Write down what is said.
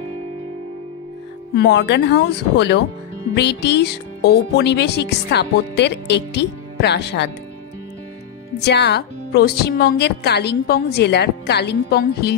Morgan house হল British ঔপনিবেশিক স্থাপত্যের একটি প্রাসাদ, যা পশ্চিমবঙ্গের কালিম্পং জেলার কালিম্পং হিল।